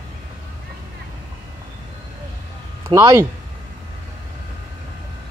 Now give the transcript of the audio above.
ខ្នុយ។